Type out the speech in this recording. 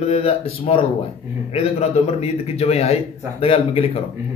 Dismoral waay. Ciidankuna hadduu mar niyadda ka jaban yahay, dagaal ma geli karo.